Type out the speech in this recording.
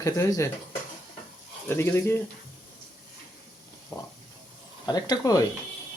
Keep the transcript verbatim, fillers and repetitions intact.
খেতে হয়েছে? এদিকে দেখি, আরেকটা কই?